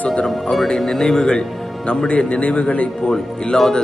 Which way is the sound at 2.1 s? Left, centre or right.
Left.